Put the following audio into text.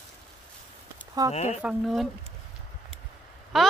พ่อเก็บฝั่งนู้น